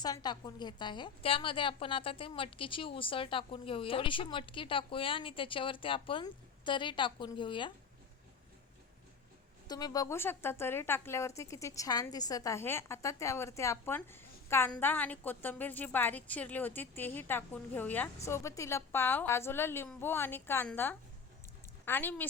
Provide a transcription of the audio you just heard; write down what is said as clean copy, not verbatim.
टाकून घेत आहे. त्यामध्ये आपण आता ते मटकीची उसळ टाकून घेऊया. थोडीशी मटकी टाकूया आणि त्याच्यावरती आपण तरी टाकून घेऊया. तुम्ही बघू शकता तरी टाकल्यावरती किती छान दिसत आहे. आता त्यावरती आपण कांदा आणि कोथिंबीर जी बारीक चिरली होती तेही टाकून घेऊया. सोबतीला पाव, बाजूला लिंबू आणि कांदा आणि.